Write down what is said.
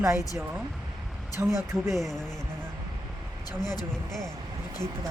아이죠. 정야 교배예요. 얘는 정야종인데 이렇게 이쁜.